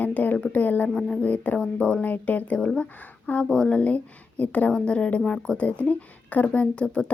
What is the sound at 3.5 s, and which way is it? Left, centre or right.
Speech, centre.